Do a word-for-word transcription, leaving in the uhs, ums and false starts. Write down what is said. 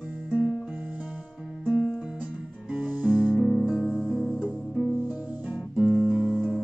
(no speech)